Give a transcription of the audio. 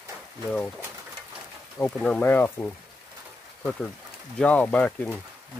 They'll open their mouth and put their jaw back in